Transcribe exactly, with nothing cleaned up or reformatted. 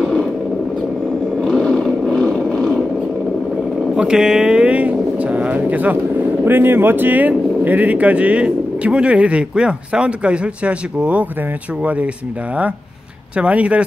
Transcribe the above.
오케이. 자, 이렇게 해서 우리님 멋진 엘이디까지 기본적으로 엘이디 되어 있고요. 사운드까지 설치하시고 그 다음에 출고가 되겠습니다. 자, 많이 기다렸습니다.